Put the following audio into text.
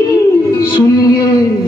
सुनिए।